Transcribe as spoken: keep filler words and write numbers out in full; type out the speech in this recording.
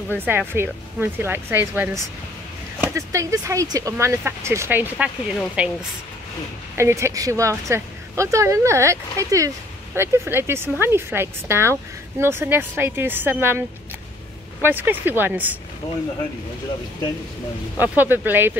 Ones there if he, ones he likes those ones. I just, I just hate it when manufacturers change the packaging on things, and it takes you a while to. Oh, darling, look, they do. They're different. They do some honey flakes now, and also Nestle do some um, Rice Krispie ones. Buying the honey ones, you'll have a dense maybe. Well, probably, but.